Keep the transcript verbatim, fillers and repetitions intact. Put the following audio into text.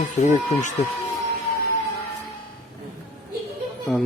Süre beklemişler.